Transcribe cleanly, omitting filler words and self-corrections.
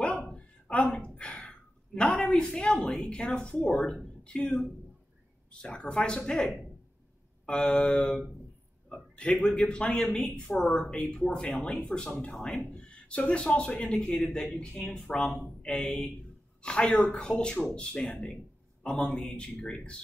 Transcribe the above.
Well, not every family can afford to sacrifice a pig. A pig would give plenty of meat for a poor family for some time. So this also indicated that you came from a higher cultural standing among the ancient Greeks.